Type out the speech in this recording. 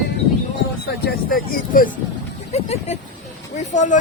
You suggested eat first. We follow.